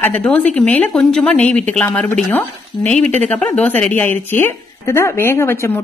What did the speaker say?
அந்த தோசைக்கு மேல கொஞ்சமா நெய் விட்டுக்கலாம். மறுபடியும் நெய் விட்டதுக்கு அப்புறம் தோசை ரெடி ஆயிருச்சு. அடுத்ததா வேக வச்ச